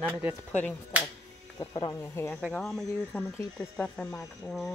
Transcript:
None of this pudding stuff to put on your hair. It's like, oh, I'm gonna keep this stuff in my room.